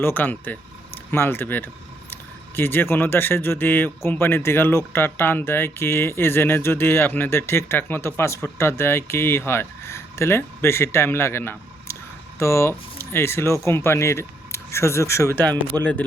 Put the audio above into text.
লোক আনতে মালদ্বীপের। কি যে কোনো দেশে যদি কোম্পানি থেকে লোকটা টান দেয় কি এজেন্টে যদি আপনাদের ঠিকঠাক মতো পাসপোর্টটা দেয় কি হয়, তাহলে বেশি টাইম লাগে না। তো এই ছিল কোম্পানির সুযোগ সুবিধা আমি বলে দিলাম।